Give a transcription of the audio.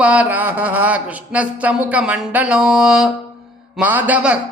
வாராஹ கிருஷ்ணஸ்ச முகமண்டலோ Madhava.